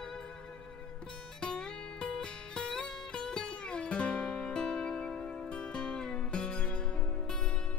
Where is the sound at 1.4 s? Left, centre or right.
Centre.